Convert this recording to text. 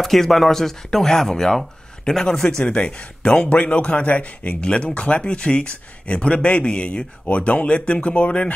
Kids by narcissists, don't have them, y'all. They're not going to fix anything. Don't break no contact and let them clap your cheeks and put a baby in you, or don't let them come over there.